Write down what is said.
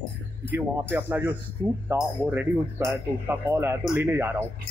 क्योंकि वहाँ पे अपना जो सूट था वो रेडी हो चुका है, तो उसका कॉल आया तो लेने जा रहा हूँ।